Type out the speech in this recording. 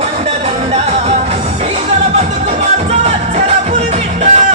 అండదండ, పేదల బతుకు మార్చవచ్చర పులిబిడ్డ.